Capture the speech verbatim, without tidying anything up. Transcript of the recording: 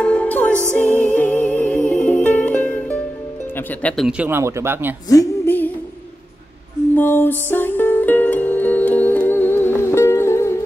Thôi xin. Em sẽ test từng chiếc loa một cho bác nha. Vĩnh biệt màu xanh.